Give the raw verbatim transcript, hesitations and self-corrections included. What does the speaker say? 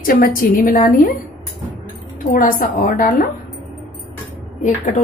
चम्मच चीनी मिलानी है, थोड़ा सा और डालना, एक कटोरी।